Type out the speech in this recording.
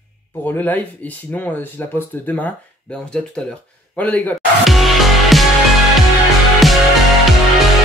pour le live. Et sinon, je la poste demain. Ben, on se dit à tout à l'heure. Voilà les gars.